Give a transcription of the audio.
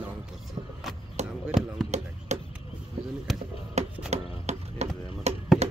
Long করছি, long করে long দিয়ে রাখি, দুজনই কাটি। এই যে আমাদের।